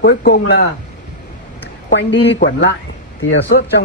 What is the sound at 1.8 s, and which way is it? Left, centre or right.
Speech, left.